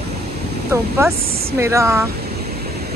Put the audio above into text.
तो बस मेरा।